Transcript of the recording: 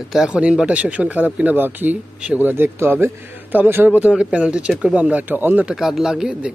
তো এখন inverter section খারাপ কিনা বা কি সেগুলো দেখতে হবে। তো আমরা সর্বপ্রথম আগে প্যানেলটি চেক করবো, আমরা একটা অন্য একটা কার্ড লাগিয়ে দেখব।